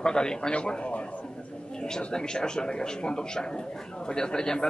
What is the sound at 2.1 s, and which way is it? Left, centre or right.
A man's voice, centre.